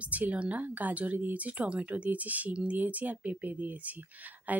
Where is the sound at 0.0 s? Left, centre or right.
Right.